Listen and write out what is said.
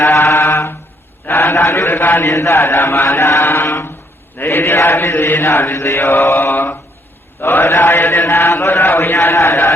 taṃsampayuttakānañca dhammānaṃ nissayapaccayena paccayo. Sotāyatanaṃ sotaviññāṇadhātuyā